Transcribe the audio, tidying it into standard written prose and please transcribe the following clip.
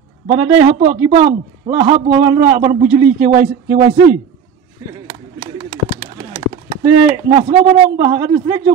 Banadai hapo kibang lahap wanra ban bujuli KYC. Te ngasngo bonong bah ka distrik.